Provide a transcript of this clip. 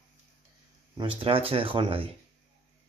Nuestra H dejó nadie.